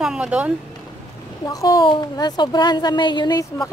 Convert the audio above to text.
Mo doon? Nako, nasobrahan sa mayonnaise.